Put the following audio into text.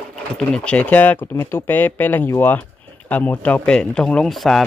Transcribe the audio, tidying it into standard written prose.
Kuv tus niam tsev thiab kuv tus me tub peb peb leeg yuav mus rau pem nroog Loob Xas.